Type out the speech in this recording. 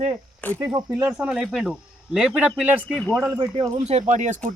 At least ఒక pillars అన్న లేపిండు. లేపిన పిల్లర్స్కి గోడలు పెట్టి రూమ్స్ ఏర్పాటు చేసుకుంటూ.